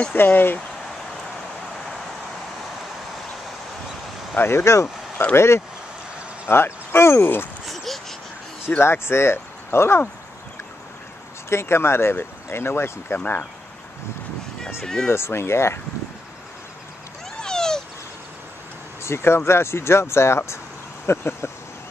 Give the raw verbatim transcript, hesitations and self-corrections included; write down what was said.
Say. All right, here we go. All right, ready? All right. Boom! She likes it. Hold on. She can't come out of it. Ain't no way she can come out. That's a good little swing, yeah. She comes out, she jumps out.